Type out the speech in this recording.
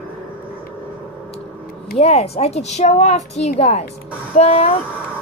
Yes, I can show off to you guys. Boom.